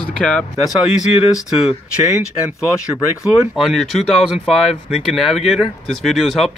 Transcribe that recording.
The cap. That's how easy it is to change and flush your brake fluid on your 2005 Lincoln Navigator. This video has helped.